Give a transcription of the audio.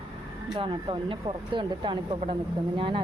ഇതാണ് കേട്ടോ, എന്നെ പുറത്ത് കണ്ടിട്ടാണ് ഇപ്പോൾ ഇവിടെ നിൽക്കുന്നത്. ഞാൻ.